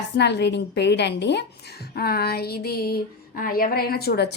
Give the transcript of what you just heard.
Personal reading paid అండి. ఇది ఎవరైనా చూడొచ్చు.